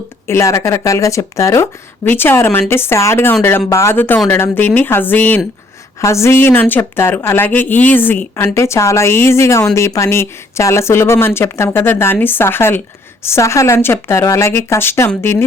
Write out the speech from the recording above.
ఇలా రకరకాలుగా చెప్తారు. విచారం అంటే సాడ్గా ఉండడం, బాధతో ఉండడం, దీన్ని హజీన్ హజీన్ అని చెప్తారు. అలాగే ఈజీ అంటే చాలా ఈజీగా ఉంది ఈ పని, చాలా సులభం అని చెప్తాం కదా, దాన్ని సహల్ సహల్ అని చెప్తారు. అలాగే కష్టం, దీన్ని